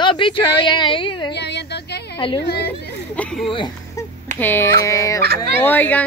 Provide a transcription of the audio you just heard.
Dos bichos habían ahí. Y había dos gays ahí. Oigan.